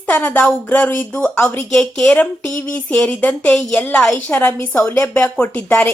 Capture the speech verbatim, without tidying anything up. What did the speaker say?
ಪಾಕಿಸ್ತಾನದ ಉಗ್ರರು ಇದ್ದು, ಅವರಿಗೆ ಕೇರಂ, ಟಿವಿ ಸೇರಿದಂತೆ ಎಲ್ಲ ಐಷಾರಾಮಿ ಸೌಲಭ್ಯ ಕೊಟ್ಟಿದ್ದಾರೆ.